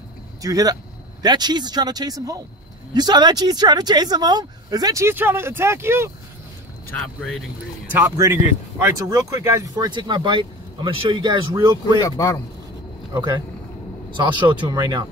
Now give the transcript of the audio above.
Do you hear that? That cheese is trying to chase him home. You saw that cheese trying to chase him home? Is that cheese trying to attack you? Top grade ingredients. Top grade ingredients. All right, so real quick, guys, before I take my bite, I'm going to show you guys real quick. Look at that bottom. Okay. So I'll show it to him right now.